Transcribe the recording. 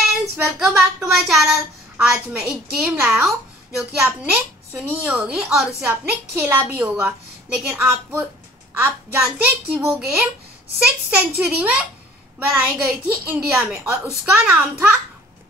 Friends, welcome back to my channel. आज मैं एक गेम लाया हूँ जो कि आपने सुनी होगी और उसे आपने खेला भी होगा, लेकिन आप जानते हैं कि वो game 6th century में बनाई गई थी इंडिया में और उसका नाम था।